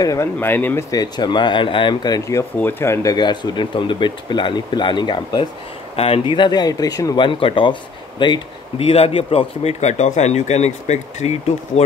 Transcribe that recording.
Everyone, my name is Sahej Sharma and I am currently a fourth year undergrad student from the BITS Pilani campus. And these are the iteration 1 cutoffs, right? These are the approximate cutoffs and you can expect 3 to 4